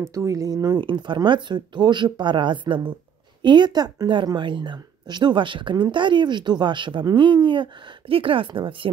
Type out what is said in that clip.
Ту или иную информацию тоже по-разному. И это нормально. Жду ваших комментариев, жду вашего мнения. Прекрасного всем.